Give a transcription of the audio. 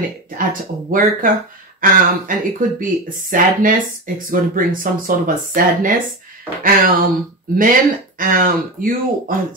At work, and it could be sadness. It's going to bring some sort of a sadness. Men, you